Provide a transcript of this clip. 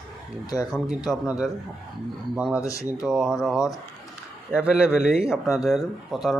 কিন্তু এখন কিন্তু আপনাদের বাংলাদেশে কিন্তু অহরহ অ্যাভেলেবেলই আপনাদের প্রতারণা।